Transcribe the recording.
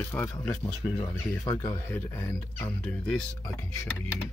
If I've left my screwdriver here, if I go ahead and undo this, I can show you.